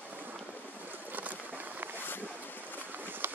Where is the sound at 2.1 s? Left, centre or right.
Left.